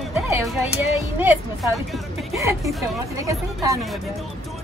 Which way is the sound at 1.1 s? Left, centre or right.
Centre.